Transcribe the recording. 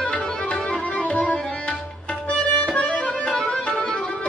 (no speech)